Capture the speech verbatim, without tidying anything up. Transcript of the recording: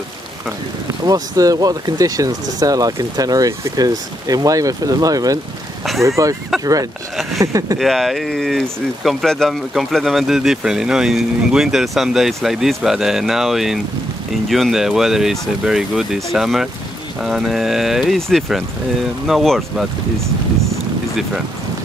And what's the what are the conditions to sail like in Tenerife? Because in Weymouth at the moment, we're both drenched. Yeah, it's, it's completely, completely different. You know, in, in winter some days like this, but uh, now in, in June the weather is uh, very good this summer, and uh, it's different. Uh, no worse, but it's, it's, it's different.